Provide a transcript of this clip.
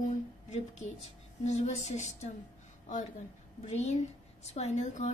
Bone, ribcage. Nervous system organ, brain, spinal cord.